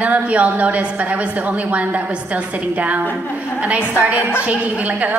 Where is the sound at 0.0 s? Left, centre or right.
Right.